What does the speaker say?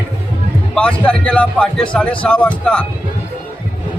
5 तारखेला पहाटे 6:30 वाजता.